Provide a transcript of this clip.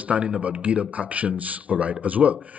Understanding about GitHub Actions, all right, as well.